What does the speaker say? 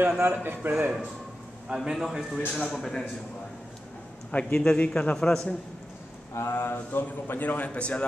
Ganar es perder. Al menos estuviste en la competencia. ¿A quién dedicas la frase? A todos mis compañeros, en especial.